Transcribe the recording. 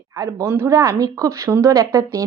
আর বন্ধুরা, আমি খুব সুন্দর একটা।